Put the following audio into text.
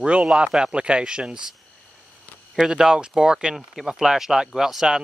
Real life applications. Hear the dogs barking, get my flashlight, go outside.